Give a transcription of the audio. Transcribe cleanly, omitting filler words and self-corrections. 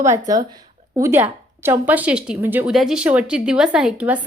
उद्या चंपाषष्ठी म्हणजे उद्या जी शेवटची दिवस आहे किंवा.